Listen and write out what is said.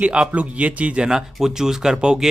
आप लोग ये चीज है ना वो चूज कर पाओगे।